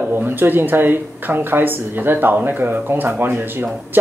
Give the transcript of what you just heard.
我们最近才刚开始也在导那个工厂管理的系统。